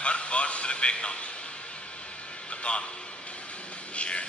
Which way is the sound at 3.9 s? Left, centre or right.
Left.